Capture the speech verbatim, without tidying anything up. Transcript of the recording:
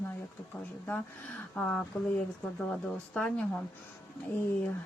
Як то кажуть, да? А коли я відкладала до останнього і.